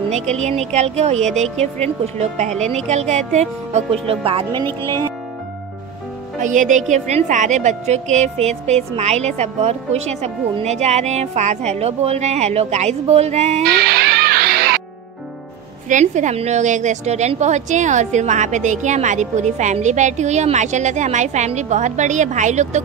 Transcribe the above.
घूमने के लिए निकल गए। और ये देखिए फ्रेंड, कुछ लोग पहले निकल गए थे और कुछ लोग बाद में निकले हैं। और ये देखिए फ्रेंड, सारे बच्चों के फेस पे स्माइल है, सब बहुत खुश हैं, सब घूमने जा रहे हैं। फाज हेलो बोल रहे हैं, हेलो गाइस बोल रहे हैं। फ्रेंड फिर हम लोग एक रेस्टोरेंट पहुँचे और फिर वहाँ पे देखिए हमारी पूरी फैमिली बैठी हुई है। और माशाल्लाह से हमारी फैमिली बहुत बड़ी है, भाई लोग तो।